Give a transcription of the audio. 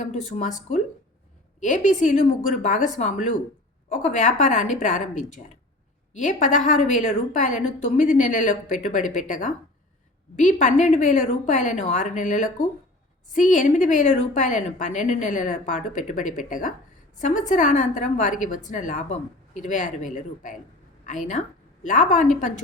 Welcome to Suma school. ఏబీసీలు ముగ్గురు భాగస్వాములు ఒక వ్యాపారాన్ని ప్రారంభించారు. ఏ 16,000 రూపాయలను 9 నెలలకు పెట్టుబడి పెట్టగా, బి 12,000 రూపాయలను 6 నెలలకు, సి 8,000 రూపాయలను 12 నెలల పాటు పెట్టుబడి పెట్టగా, సంవత్సరానంతరం వారికి వచ్చిన లాభం 26,000 రూపాయలు. అయినా లాభాన్ని పంచు.